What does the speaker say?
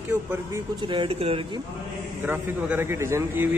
के ऊपर भी कुछ रेड कलर की ग्राफिक वगैरह की डिजाइन की हुई।